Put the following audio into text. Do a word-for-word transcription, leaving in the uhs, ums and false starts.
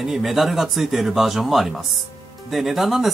にメダルがついているバージョンもあります。で、値段なんです。